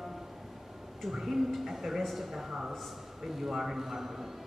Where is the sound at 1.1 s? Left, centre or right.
Centre.